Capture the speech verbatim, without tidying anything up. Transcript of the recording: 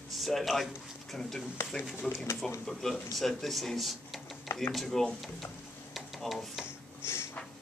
Said I kind of didn't think of looking in the formula booklet and said this is the integral of.